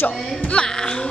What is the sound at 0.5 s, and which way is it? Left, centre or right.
Speech, centre.